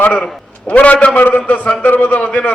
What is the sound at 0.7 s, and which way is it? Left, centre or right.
A man's voice, left.